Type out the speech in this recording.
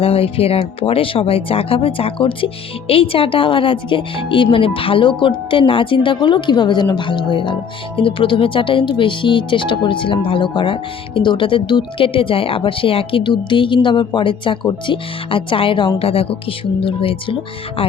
দাদাভাই ফেরার পরে সবাই চা খাবে, চা করছি। এই চাটা আবার আজকে মানে ভালো করতে না চিন্তা করলেও কীভাবে যেন ভালো হয়ে গেল। কিন্তু প্রথমে চাটা কিন্তু বেশি চেষ্টা করেছিলাম ভালো করার, কিন্তু ওটাতে দুধ কেটে যায়, আবার সেই একই দুধ দিয়েই কিন্তু আবার পরের চা করছি। আর চায়ের রঙটা দেখো কি সুন্দর হয়েছিল। আর।